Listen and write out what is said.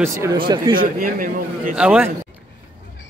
Le circuit, Ah ouais?